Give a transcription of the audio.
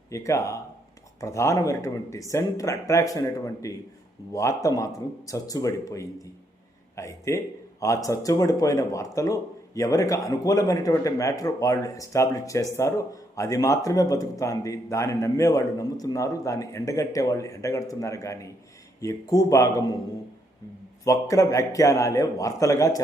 ఇక ప్రధానమైనటువంటి centre attraction అనేటువంటి వార్త మాత్రం చచ్చుబడిపోయింది. అయితే ఆ చచ్చుబడిపోయిన వార్తలో ఎవరికి అనుకూలమైనటువంటి మ్యాటర్ వాళ్ళు ఎస్టాబ్లిష్ చేస్తారో అది మాత్రమే బతుకుతుంది. దాన్ని నమ్మే వాళ్ళు నమ్ముతున్నారు, దాన్ని ఎండగట్టే వాళ్ళు ఎండగడుతున్నారు. కానీ ఎక్కువ భాగము వక్ర వ్యాఖ్యానాలే వార్తలుగా.